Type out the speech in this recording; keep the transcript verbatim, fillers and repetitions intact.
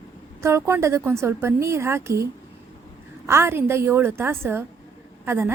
ತೊಳ್ಕೊಂಡು ಅದಕ್ಕೊಂದು ಸ್ವಲ್ಪ ನೀರು ಹಾಕಿ ಆರಿಂದ ಏಳು ತಾಸು ಅದನ್ನು.